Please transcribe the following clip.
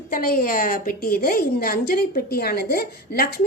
பித்தளை பெட்டி இது. இந்த அஞ்சரை பெட்டியானது லக்ஷ்மி.